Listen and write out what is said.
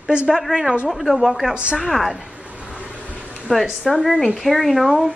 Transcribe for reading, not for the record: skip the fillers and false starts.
But it's about to rain. I was wanting to go walk outside, but it's thundering and carrying on.